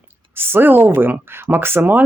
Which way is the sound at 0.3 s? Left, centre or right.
Right.